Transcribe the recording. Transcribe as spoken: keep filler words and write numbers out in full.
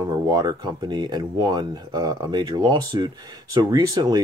Or water company and won uh, a major lawsuit. So recently,